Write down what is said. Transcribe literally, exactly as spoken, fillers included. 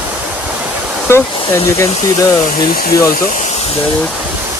So, and you can see the hills view also. There is.